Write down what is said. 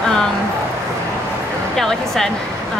Yeah, like you said,